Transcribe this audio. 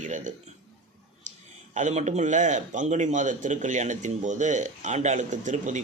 அது மட்டுமல்ல, பங்குனி மாத திருக்கல்யாணத்தின் போது ஆண்டாளுக்கு திருப்பதி